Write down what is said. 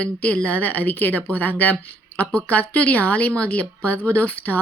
எல்லாரும் அறிக்கையிட போகிறாங்க. அப்போ கர்த்தருடைய ஆலயமாகிய பர்வதம்.